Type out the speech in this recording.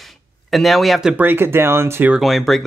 And now we have to break it down to, we're going to break